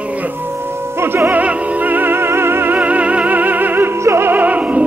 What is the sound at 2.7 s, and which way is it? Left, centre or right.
Music, right.